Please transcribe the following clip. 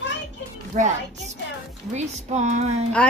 Red. Respawn.